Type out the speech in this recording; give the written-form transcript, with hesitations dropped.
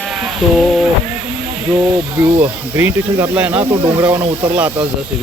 तो जो green T shirt घातला आहे ना, तो डोंगरावरनं उतरला आता जस्ट.